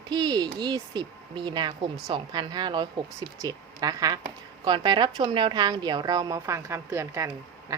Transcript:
ที่ 20 มีนาคม 2567 นะคะ ก่อนไปรับชมแนวทางเดี๋ยวเรามาฟังคำเตือนกันนะ